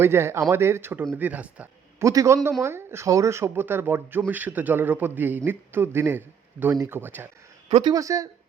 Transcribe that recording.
হয়ে যায় আমাদের ছোট নদীর রাস্তা। প্রতিগন্ধময় শহরের সভ্যতার বর্জ্য মিশ্রিত জলের ওপর দিয়েই নিত্য দিনের দৈনিক উপাচার। প্রতি মাসের।